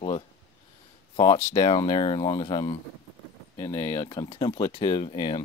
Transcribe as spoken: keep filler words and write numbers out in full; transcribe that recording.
Of thoughts down there, as long as I'm in a, a contemplative and